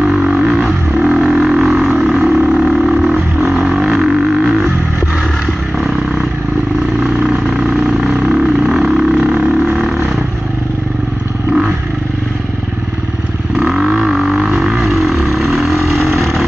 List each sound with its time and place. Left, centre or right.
0.0 s a sound: centre
7.0 s vehicle: centre
13.7 s vehicle: centre
16.0 s vehicle: right